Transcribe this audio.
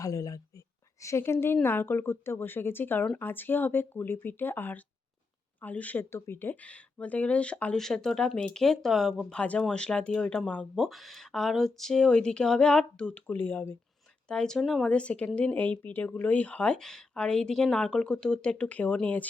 ভালো লাগবে। সেকেন্ড দিন নারকোল কুটতে বসে গেছি, কারণ আজকে হবে কুলি পিঠে আর আলু সেদ্ধ পিঠে। বলতে গেলে আলু সেদ্ধটা মেখে ভাজা মশলা দিয়ে ওইটা মাখবো, আর হচ্ছে ওইদিকে হবে আর দুধ কুলি হবে। তাই জন্য আমাদের সেকেন্ড দিন এই পিঠেগুলোই হয়। আর এইদিকে নারকোল কুটতে কুটতে একটু খেয়েও নিয়েছি।